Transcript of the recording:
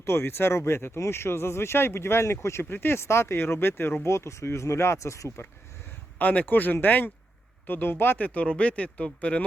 Готові це робити, тому що зазвичай будівельник хоче прийти, стати і робити роботу свою з нуля, це супер. А не кожен день то довбати, то робити, то переносити.